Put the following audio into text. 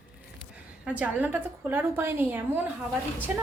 আর জানলাটা তো খোলার উপায় নেই, এমন হাওয়া দিচ্ছে না।